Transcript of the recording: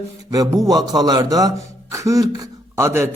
Ve bu vakalarda 40 adet.